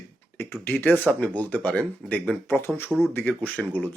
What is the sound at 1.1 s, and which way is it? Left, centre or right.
A man's voice, left.